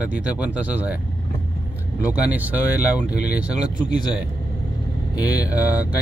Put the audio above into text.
तिथं पण तसंच आहे. लोकांनी सवय लावून ठेवलेली आहे, सगळं चुकीचं आहे हे. काही.